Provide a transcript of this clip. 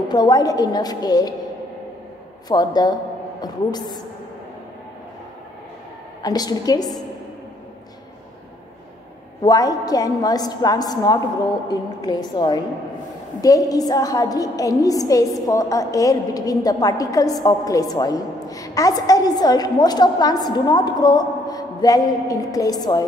Provide enough air for the roots. Understood, kids? Why can most plants not grow in clay soil? There is hardly any space for air between the particles of clay soil. As a result, most of plants do not grow well in clay soil.